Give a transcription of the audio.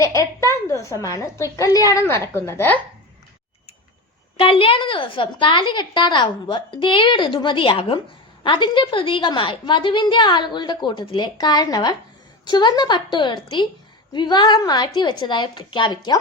എട്ടാം ദിവസമാണ് തൃക്കല്യാണം നടക്കുന്നത്. കല്യാണ ദിവസം താലി കെട്ടാറാവുമ്പോൾ ദേവി ഋതുമതിയാകും. അതിന്റെ പ്രതീകമായി വധുവിന്റെ ആളുകളുടെ കൂട്ടത്തിലെ കാരണവർ ചുവന്ന പട്ടുയർത്തി വിവാഹം മാറ്റിവെച്ചതായി പ്രഖ്യാപിക്കാം.